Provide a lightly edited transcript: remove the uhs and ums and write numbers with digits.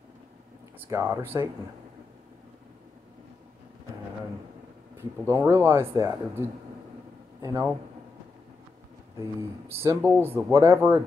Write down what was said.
It's God or Satan. And people don't realize that. You know, the symbols, the whatever,